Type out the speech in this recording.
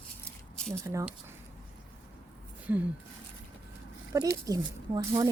เนาะค่ะเนาะ พอดีกิน หัว